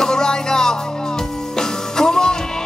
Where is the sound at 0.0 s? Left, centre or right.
Centre.